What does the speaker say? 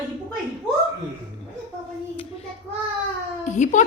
হিপু কই, হিপু? ওরে বাবা রে, হিপুটা কই? হিপো।